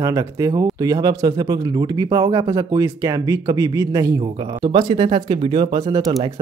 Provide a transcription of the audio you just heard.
ध्यान रखते हो तो यहाँ पे आप सस्ते प्रोडक्ट लूट भी पाओगे, आपके साथ कोई स्कैम भी कभी भी नहीं होगा। तो बस इतना था आज के वीडियो में, पसंद है तो लाइक।